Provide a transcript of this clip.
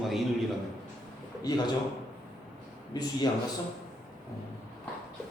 간에 이 논리라면. 이해 가죠? 민수 이해 안 갔어? 어.